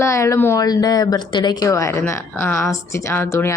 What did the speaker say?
അയാളുടെ മോളുടെ ബർത്ത്ഡേക്ക് ആയിരുന്നു ആ തുണി.